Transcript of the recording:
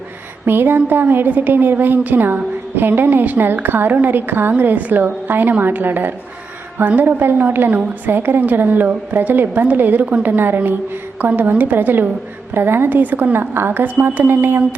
మేదాంతా Medicity నిర్వహించిన international కారోనరీ కాంగ్రెస్లో ఆయన మాట్లాడారు. 100 రూపాయల నోట్లను సేకరించడంలో ప్రజలు ఇబ్బందులు ఎదుర్కొంటున్నారని, కొంతమంది ప్రజలు ప్రధాని తీసుకున్న అకస్మాత్తు నిర్ణయంతో.